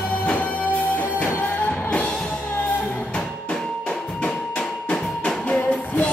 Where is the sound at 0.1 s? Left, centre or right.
Left.